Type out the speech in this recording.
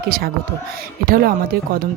স্বাগত। এটা হলো আমাদের কদম।